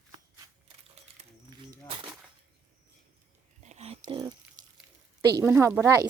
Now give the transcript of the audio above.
ได้หลายเติบ ติมันหอดบ่ได้